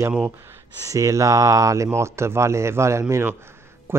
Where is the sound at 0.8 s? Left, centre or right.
Right.